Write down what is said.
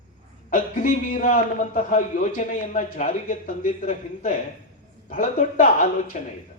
ಅಗ್ನಿವೀರ ಅನ್ನುವಂತಹ ಯೋಜನೆಯನ್ನ ಜಾರಿಗೆ ತಂದಿದ್ರ ಹಿಂದೆ ಬಹಳ ದೊಡ್ಡ ಆಲೋಚನೆ ಇದೆ.